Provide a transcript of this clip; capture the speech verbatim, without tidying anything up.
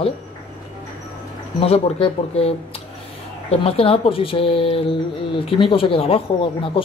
¿Vale? No sé por qué, porque es más que nada por si se, el, el químico se queda abajo o alguna cosa.